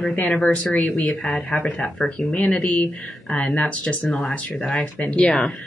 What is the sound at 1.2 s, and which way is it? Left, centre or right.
Speech, centre.